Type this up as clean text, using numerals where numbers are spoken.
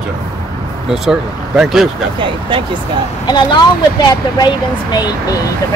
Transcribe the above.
Job. No, certainly. Thank you. Okay, thank you, Scott. And along with that, the Ravens made me. The